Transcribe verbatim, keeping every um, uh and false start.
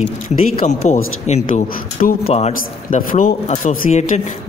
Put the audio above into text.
Decomposed into two parts, the flow associated.